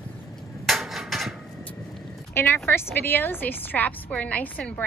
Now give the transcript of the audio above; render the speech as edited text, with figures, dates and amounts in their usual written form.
In our first videos, these straps were nice and brown.